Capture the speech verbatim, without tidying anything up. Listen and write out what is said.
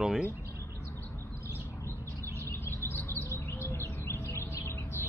이놈이?